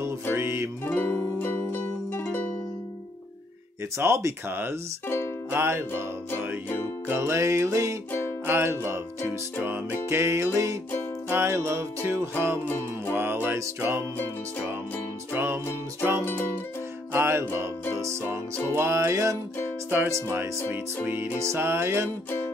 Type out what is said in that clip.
Silvery moon. It's all because I love a ukulele. I love to strum it gaily. I love to hum while I strum, strum, strum, strum. I love the songs Hawaiian, starts my sweet, sweetie sighing.